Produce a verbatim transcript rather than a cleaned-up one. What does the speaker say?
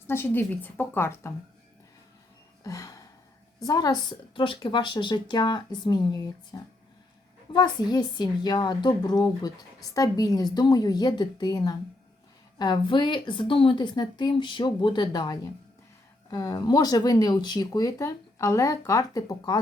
Значить, дивіться, по картам. Зараз трошки ваше життя змінюється. У вас є сім'я, добробут, стабільність, думаю, є дитина. Е, Ви задумуєтесь над тим, що буде далі. Е, Може, ви не очікуєте, але карти показують.